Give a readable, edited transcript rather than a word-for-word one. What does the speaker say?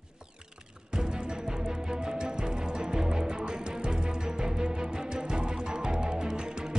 (no speech)